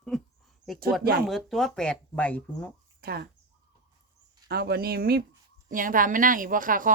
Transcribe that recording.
ไปกวดมาเมื่อตัวแปดใบพุ่นเนาะ ค่ะ เอาวันนี้มีหยังถามแม่นางอีกบ่ค่ะ?